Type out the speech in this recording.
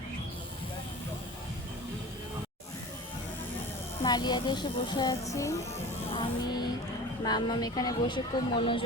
মালিয়াতে এসে বসে আছি আমি, মাম্মাম এখানে বসে খুব মনোযোগ।